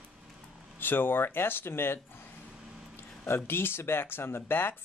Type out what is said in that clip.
So our estimate of d sub x on the back